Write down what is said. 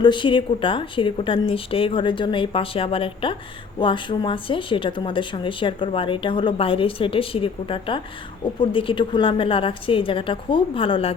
সিঁড়িকুটার নিচটা এই ঘরের জন্য। এই পাশে আবার একটা ওয়াশরুম আছে, সেটা তোমাদের সঙ্গে শেয়ার করবো। আর এটা হলো বাইরের সাইডের সিঁড়িকুটাটা, উপর দিকে একটু খোলামেলা রাখছে, এই জায়গাটা খুব ভালো লাগে।